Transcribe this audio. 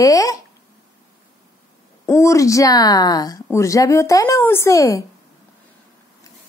ऊर्जा, ऊर्जा भी होता है ना उससे।